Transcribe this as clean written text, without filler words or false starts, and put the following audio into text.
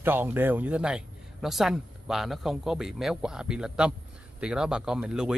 Tròn đều như thế này, nó xanh và nó không có bị méo quả, bị lệch tâm. Thì cái đó bà con mình lưu ý.